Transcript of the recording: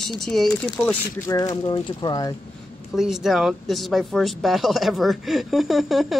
CTA, if you pull a secret rare, I'm going to cry. Please don't. This is my first battle ever.